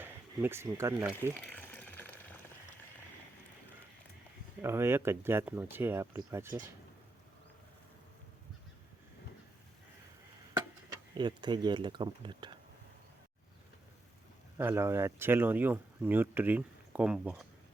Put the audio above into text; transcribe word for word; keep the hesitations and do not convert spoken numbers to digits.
Mixing કરી નાખી. હવે એક જ જાતનું છે આપણી પાસે, એક થઈ જાય એટલે કમ્પ્લીટ. હાલો, હવે આ છેલ્લો રહ્યું ન્યુટ્રીન કોમ્બો.